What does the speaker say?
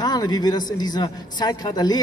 Wie wir das in dieser Zeit gerade erleben.